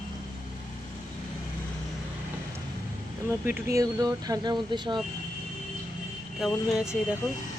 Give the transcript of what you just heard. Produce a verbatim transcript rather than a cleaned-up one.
আমার পিটুনিয়াগুলো ঠান্ডার মধ্যে সব কেমন হয়ে আছে দেখো।